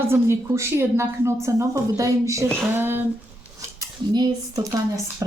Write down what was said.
Bardzo mnie kusi, jednak no cenowo wydaje mi się, że nie jest to tania sprawa.